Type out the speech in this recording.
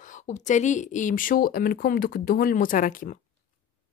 وبالتالي يمشوا منكم دوك الدهون المتراكمة.